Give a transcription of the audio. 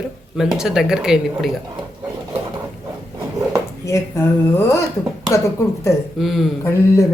మంచిగా దగ్గరికి అయింది ఇప్పుడు ఇక. తుక్క తుక్క ఉడుకుతుంది. కళ్ళు.